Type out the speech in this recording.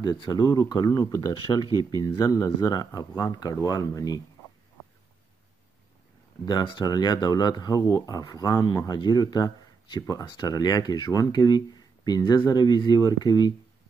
د څلورو کلونو په درشل کې 15,000 افغان کډوال مني. د اسټرالیا دولت هغو افغان مهاجرو ته چې په اسټرالیا کې ژوند کوي 5000 ویزې ورکوي.